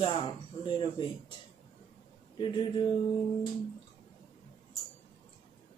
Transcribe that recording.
Down a little bit. Do do do.